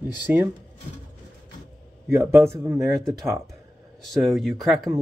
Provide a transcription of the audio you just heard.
You see them? You got both of them there at the top. So you crack them